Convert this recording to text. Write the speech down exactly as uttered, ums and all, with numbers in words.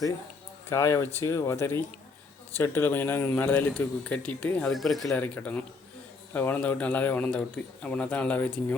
காய வச்சு உதறி செட்டில் கொஞ்ச நேரம் மேலே தள்ளி தூக்கி கட்டிட்டு அதுக்கு பிறகு கீழே இறக்கி கட்டணும். அது உணர்ந்த விட்டு நல்லாவே உணர்ந்த விட்டு அப்படின்னா தான் நல்லாவே திங்கும்.